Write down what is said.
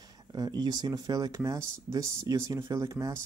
Eosinophilic mass. This eosinophilic mass